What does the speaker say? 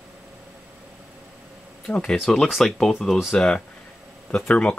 Okay, so it looks like both of those, the thermal.